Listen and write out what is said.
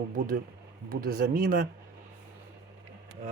Буде заміна.